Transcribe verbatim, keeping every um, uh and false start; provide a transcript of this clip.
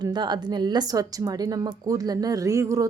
ಅದನ್ನೆಲ್ಲ ಸ್ವಚ್ಛ ಮಾಡಿ ನಮ್ಮ ಕೂದಲನ್ನು ರೀಗ್ರೋತ್.